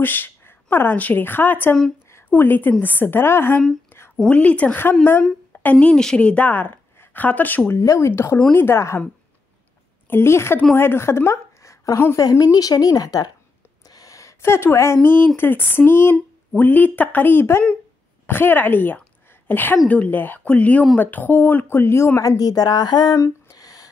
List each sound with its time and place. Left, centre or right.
0.0 s a woman's voice: left
4.3 s a woman's voice: centre
7.7 s a woman's voice: left
10.0 s a woman's voice: left
12.3 s speech: left
13.8 s a sound: left
15.0 s a woman's voice: left
22.4 s speech: left
23.1 s a sound: left